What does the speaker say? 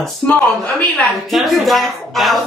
Mom, I mean like That doesn't count. Out.